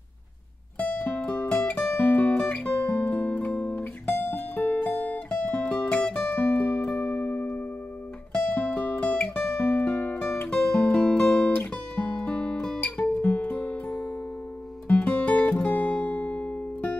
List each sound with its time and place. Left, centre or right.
0.7 s music: left
3.5 s guitar: centre
3.8 s music: left
6.2 s music: left
10.5 s music: centre
11.7 s guitar: centre
12.8 s guitar: left
14.9 s music: left